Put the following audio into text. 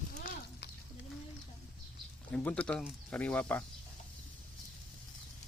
Yung buntot oh, sariwa pa.